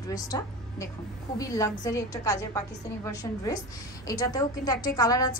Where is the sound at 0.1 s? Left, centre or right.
Centre.